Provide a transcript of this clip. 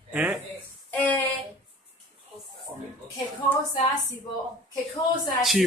E che cosa si Ci.